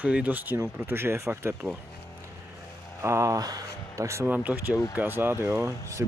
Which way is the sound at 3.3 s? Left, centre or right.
Right.